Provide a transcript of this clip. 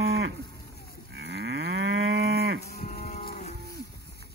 (no speech)